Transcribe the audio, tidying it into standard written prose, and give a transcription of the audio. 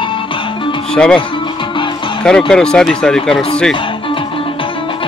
शाबाश, करो करो, सादी सादी करो सही।